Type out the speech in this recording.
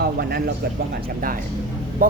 วันนั้นเราเกิดป้องกันแชมป์ได้